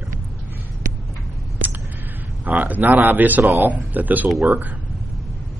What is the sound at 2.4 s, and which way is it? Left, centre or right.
A man's voice, right.